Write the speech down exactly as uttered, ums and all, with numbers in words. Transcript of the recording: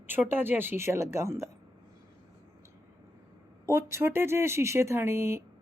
چھوٹا جیہا شیشہ لگا ہوندا۔ اوہ چھوٹے جیہے شیشے تھانی۔